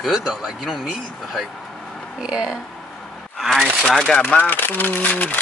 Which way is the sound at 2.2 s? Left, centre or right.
Centre.